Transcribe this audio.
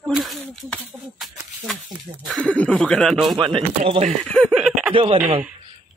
Bukan Anoman anjing. Apaan? Itu apaan emang?